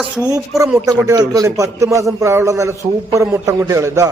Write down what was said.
Super മുട്ടൻകുട്ടികൾ, 10 മാസം പ്രായമുള്ള നല്ല സൂപ്പർ മുട്ടൻകുട്ടികൾ. ഇതാ.